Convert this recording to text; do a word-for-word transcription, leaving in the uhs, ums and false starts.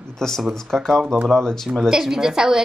Też sobie będę skakał. Dobra, lecimy, lecimy. Też widzę cały.